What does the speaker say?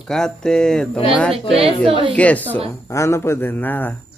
Aguacate, el tomate y el queso. Ah, no, pues de nada.